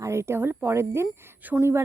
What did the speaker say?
আর এটা হলো পরের দিন শনিবার।